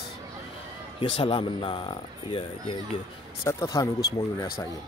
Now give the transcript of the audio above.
የሰላምና የጸጥታ ንጉሥ መሆኑን ያሳየው።